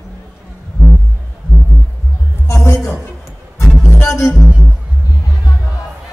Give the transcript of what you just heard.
Awake up. Daddy.